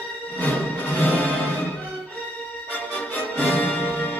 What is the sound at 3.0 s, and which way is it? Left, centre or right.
Music, left.